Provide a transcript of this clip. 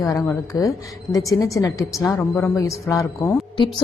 வரவங்களுக்கு இந்த சின்ன சின்ன டிப்ஸ்லாம் ரொம்ப ரொம்ப யூஸ்ஃபுல்லாக இருக்கும். டிப்ஸ்.